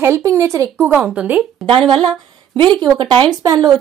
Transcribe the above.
Helping nature ఎక్కువగా ఉంటుంది. దానివల్ల వీరికి ఒక టైం స్పాన్ లో